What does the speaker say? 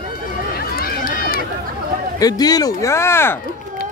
اديله يا.